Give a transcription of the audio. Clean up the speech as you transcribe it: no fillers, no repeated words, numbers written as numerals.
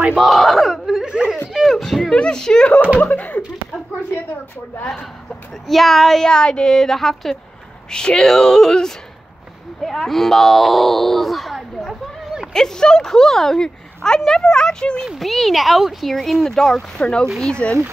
My ball. There's a shoe. There's a shoe. Of course you have to record that. Yeah, I did. I have to. Shoes. Balls. It's so cool out here. I've never actually been out here in the dark for no reason.